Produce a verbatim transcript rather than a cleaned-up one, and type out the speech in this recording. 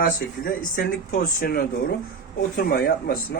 Şekilde istendik pozisyona doğru oturma yapmasına.